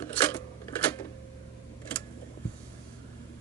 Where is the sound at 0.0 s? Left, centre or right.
Centre.